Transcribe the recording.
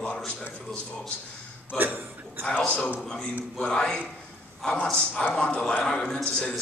A lot of respect for those folks. But I also, I mean, what I want the, and I meant to say this.